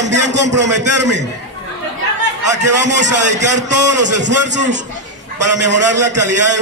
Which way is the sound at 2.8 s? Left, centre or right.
Right.